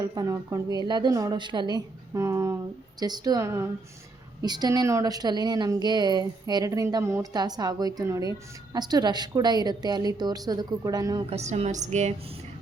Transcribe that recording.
ಸ್ವಲ್ಪ ನೋಡ್ಕೊಂಡ್ವಿ. ಎಲ್ಲದೂ ನೋಡೋಷ್ಟರಲ್ಲಿ, ಜಸ್ಟು ಇಷ್ಟನ್ನೇ ನೋಡೋಷ್ಟರಲ್ಲಿನೇ ನಮಗೆ 2ರಿಂದ 3 ತಾಸು ಆಗೋಯಿತು ನೋಡಿ. ಅಷ್ಟು ರಶ್ ಕೂಡ ಇರುತ್ತೆ ಅಲ್ಲಿ. ತೋರಿಸೋದಕ್ಕೂ ಕೂಡ ಕಸ್ಟಮರ್ಸ್ಗೆ.